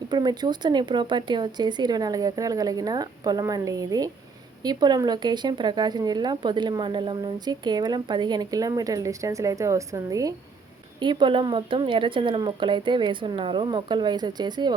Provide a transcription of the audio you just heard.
ఇప్పుడు మీరు చూస్తున్న ఈ ప్రాపర్టీ వచ్చేసి 24 ఎకరాలు కలిగిన పొలం అండి ఇది. ఈ పొలం లొకేషన్ ప్రకాశం జిల్లా పొదిలి మండలం నుంచి కేవలం 15 కిలోమీటర్ల డిస్టెన్స్లో అయితే వస్తుంది. ఈ పొలం మొత్తం ఎర్రచందనం మొక్కలు అయితే వేసున్నారు. మొక్కల వయసు వచ్చేసి